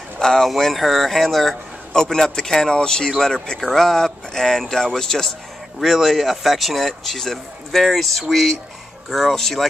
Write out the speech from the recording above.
When her handler opened up the kennel, she let her pick her up and was just really affectionate. She's a very sweet girl. She likes